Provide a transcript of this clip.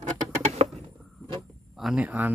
Aneh-aneh.